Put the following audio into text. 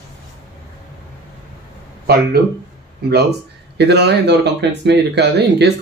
பல்லு, பிளவுஸ், இதுலலாம் எந்த ஒரு கம்ப்ளைண்ட்ஸுமே இருக்காது. In case.